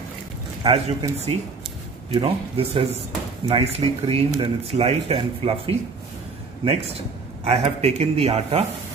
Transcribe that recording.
As you can see, you know, this is nicely creamed and it's light and fluffy. Next, I have taken the atta.